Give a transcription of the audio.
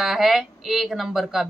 है एक नंबर का।